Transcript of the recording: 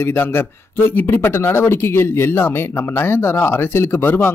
தாங்க. ஸோ இப்படிப்பட்ட நடவடிக்கைகள் எல்லாமே நம்ம நயன்தாரா அரசியலுக்கு வருவாங்க.